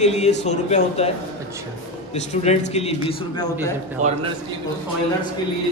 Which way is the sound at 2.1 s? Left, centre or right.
Centre.